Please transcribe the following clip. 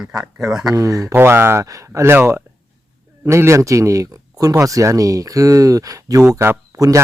คักคือว่า เพราะว่าแล้วในเรื่องจริงนี่ คุณพ่อเสือนี่คืออยู่กับคุณยาย